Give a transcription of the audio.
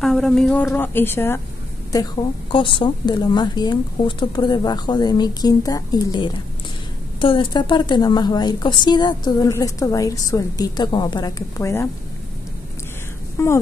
Abro mi gorro y ya tejo, coso de lo más bien justo por debajo de mi quinta hilera. Toda esta parte nomás va a ir cosida, todo el resto va a ir sueltito como para que pueda mover.